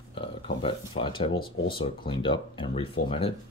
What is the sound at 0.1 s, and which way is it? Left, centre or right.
Speech, centre.